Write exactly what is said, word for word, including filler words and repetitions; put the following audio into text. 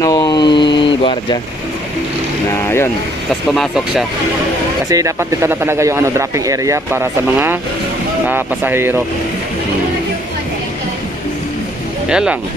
Nung gwardiya. Na yun. Tapos pumasok siya. Kasi dapat dito na talaga yung ano, dropping area para sa mga ah, pasahero. Hmm. Yan lang.